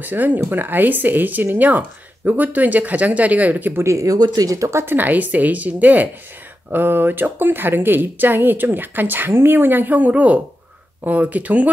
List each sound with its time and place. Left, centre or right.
0.0 s speech: right
3.8 s speech: right
4.9 s speech: right